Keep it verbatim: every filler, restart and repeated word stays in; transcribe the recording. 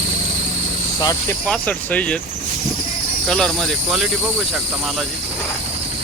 साठ ते पासष्ट साईज आहेत कलरमध्ये. क्वालिटी बघू शकता मालाची.